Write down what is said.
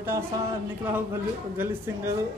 सा निकला हूँ गली सिंगर।